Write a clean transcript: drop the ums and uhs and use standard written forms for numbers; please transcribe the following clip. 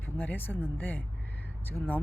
분갈이 했었는데 지금 너무.